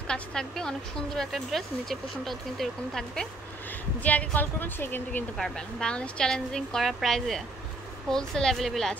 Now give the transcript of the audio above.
কাজ থাকবে, অনেক সুন্দর একটা ড্রেস। নিচে পোর্শনটাও কিন্তু এরকম থাকবে। যে আগে কল করবেন সে কিন্তু কিনতে পারবেন। বাংলাদেশ চ্যালেঞ্জিং করা প্রাইসে হোলসেল অ্যাভেলেবেল আছে।